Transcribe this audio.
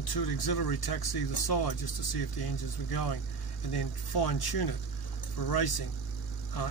Two auxiliary tachs either side just to see if the engines were going, and then fine tune it for racing.